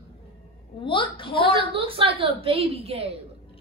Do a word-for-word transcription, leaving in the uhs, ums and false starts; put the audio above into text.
What car? Because it looks like a baby game.